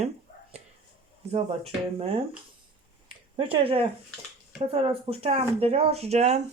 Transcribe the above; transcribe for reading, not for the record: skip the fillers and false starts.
Zobaczymy. Myślę, że to, co rozpuszczałam drożdże,